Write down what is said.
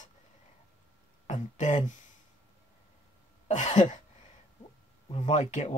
And then we might get